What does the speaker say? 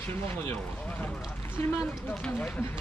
7만 원이라고 하시네요. 7만 5천.